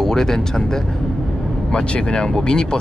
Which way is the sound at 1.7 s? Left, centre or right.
Left.